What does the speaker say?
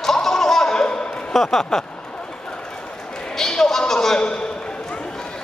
監督のファウル。飯野監督。